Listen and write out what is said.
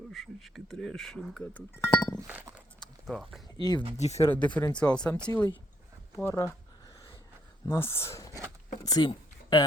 Трошечки трещинка тут. Так, і диференціал сам цілий. Пара у нас цим.